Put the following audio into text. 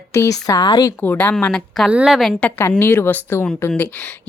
ప్రతిసారి కూడా మన కళ్ళ వెంట కన్నీరు వస్తూ ఉంటుంది.